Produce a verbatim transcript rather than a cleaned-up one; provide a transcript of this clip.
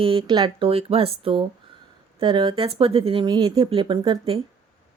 एक लाटतो, एक भाजतो, तर त्याच पद्धतीने मी हे थेपले पण करते.